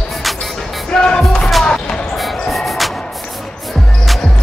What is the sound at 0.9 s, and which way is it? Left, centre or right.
Music, centre.